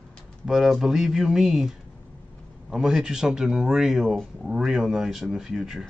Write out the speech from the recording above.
But believe you me, I'm going to hit you something real, real nice in the future.